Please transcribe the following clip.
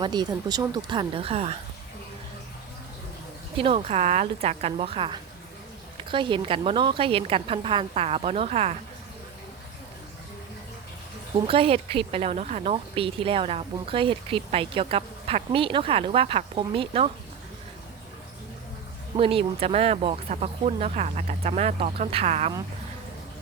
วัสดีท่านผู้ชมทุกท่านเด้อค่ะ พี่น้องคะรู้จักกันบ่ค่ะ เคยเห็นกันบ่น้อเคยเห็นกันผ่านๆตาบ่น้อค่ะ บุ๋มเคยเฮ็ดคลิปไปแล้วเนาะค่ะเนาะปีที่แล้วนะบุ๋มเคยเฮ็ดคลิปไปเกี่ยวกับผักมิเนาะค่ะ หรือว่าผักพรมมิเนาะ มื้อนี้บุ๋มจะมาบอกสรรพคุณเนาะค่ะ แล้วก็จะมาตอบคำถาม